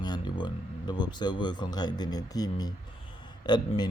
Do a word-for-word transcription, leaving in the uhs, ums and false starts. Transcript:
งานอยู่บนระบบเซิร์ฟเวอร์ของค่ายอินเทอร์เน็ตที่มีแอดมิน